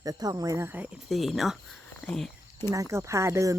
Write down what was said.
จะท่องไว้นะคะ FC เนาะนี่พี่นัทก็พาเดิน